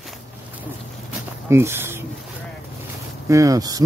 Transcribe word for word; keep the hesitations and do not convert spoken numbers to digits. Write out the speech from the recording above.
And yeah,